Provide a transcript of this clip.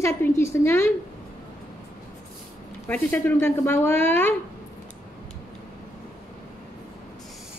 1 inci setengah. Lepas tu saya turunkan ke bawah.